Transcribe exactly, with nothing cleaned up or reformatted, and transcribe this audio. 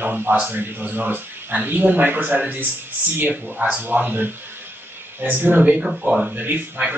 Down past twenty thousand dollars. And even MicroStrategy's C F O has warned that has given a wake-up call that if